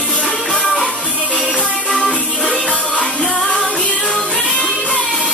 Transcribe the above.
Love you, baby.